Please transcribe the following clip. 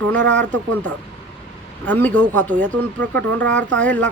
होणारा अर्थ कोणता? आम्ही गहू खातो यातून प्रकट होणारा अर्थ आहे.